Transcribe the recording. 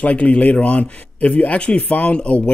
Likely later on, if you actually found a way.